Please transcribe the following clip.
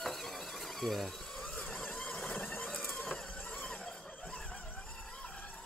Yeah.